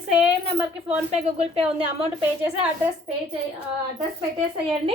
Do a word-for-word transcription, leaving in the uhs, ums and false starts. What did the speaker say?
Same నెంబర్కి PhonePe, Google pay ఉంది. Amount pay చేసి అడ్రస్ పే చే అడ్రస్ పెట్టేసేయండి.